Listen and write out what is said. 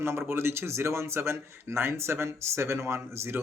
Number বলে দিচ্ছি, 0179771 0।